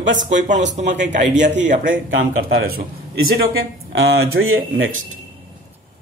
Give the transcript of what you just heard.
બસ, કોઈ પણ વસ્તુમાં કંઈક આઈડિયાથી આપણે કામ કરતા રહેશું. Is it okay? જોઈએ નેક્સ્ટ.